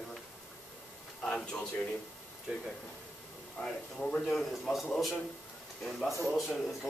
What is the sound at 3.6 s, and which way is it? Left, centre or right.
Speech, centre.